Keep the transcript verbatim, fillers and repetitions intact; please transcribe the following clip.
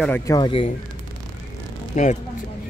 Cho là cho gì nè.